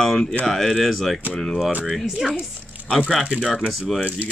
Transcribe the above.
Yeah, it is like winning the lottery. These days. I'm cracking Darkness Ablaze. You